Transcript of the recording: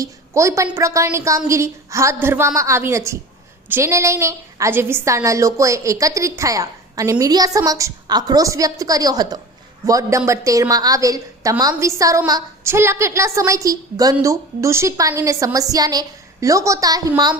કોઈ પણ પ્રકારની કામગીરી હાથ ધરવામાં આવી નથી, જેને લઈને આજે વિસ્તારના લોકોએ એકત્રિત થયા અને મીડિયા સમક્ષ આક્રોશ વ્યક્ત કર્યો હતો. વોર્ડ નંબર 13માં આવેલ તમામ વિસ્તારોમાં છેલ્લા કેટલા સમયથી ગંદુ, દૂષિત પાણીની સમસ્યાને લોકો ત્રાહિમામ.